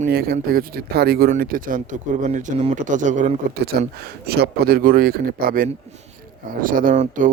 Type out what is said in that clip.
আপনি এখান থেকে যদি থারি গরু নিতে চান, তো কোরবানির জন্য মোটা তাজাকরণ করতে চান, সব পদের গরু এখানে পাবেন। আর সাধারণত।